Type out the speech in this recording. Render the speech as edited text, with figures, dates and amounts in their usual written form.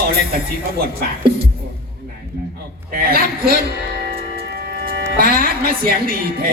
เอาแรงกะทิมาบวชปาก ไหนเอาแค่ รับคืน ปาดมาเสียงดีแท้